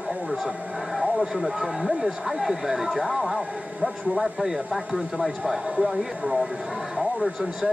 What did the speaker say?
Alderson. Alderson, a tremendous height advantage. Al, how much will that play a factor in tonight's fight? Well, here for Alderson. Alderson said.